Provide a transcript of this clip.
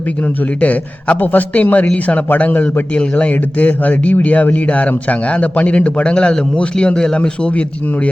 சொல்லிட்டு அப்போ ஃபஸ்ட் டைமாக ரிலீஸ் ஆன படங்கள் பட்டியல்கள்லாம் எடுத்து அதை டிவிடியாக வெளியிட ஆரம்பித்தாங்க. அந்த 12 படங்கள் அதில் மோஸ்ட்லி வந்து எல்லாமே சோவியத்தினுடைய